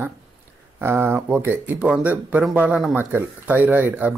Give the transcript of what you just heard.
Okay, இப்போ வந்து பெரும்பாலான மக்கள் தைராய்டு.